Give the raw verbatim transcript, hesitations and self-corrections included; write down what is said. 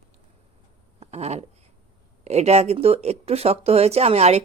আর এটা কিন্তু একটু শক্ত হয়েছে, আমি আরেক।